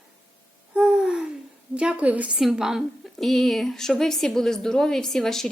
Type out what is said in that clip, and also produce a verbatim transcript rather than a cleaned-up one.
Дякую всім вам. І щоб ви всі були здорові, всі ваші.